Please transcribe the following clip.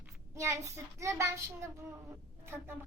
Yani sütlü. Ben şimdi bunun tadına.